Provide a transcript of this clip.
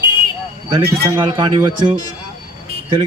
దళిత సంఘాలు కానివ్వచ్చు, తెలుగు.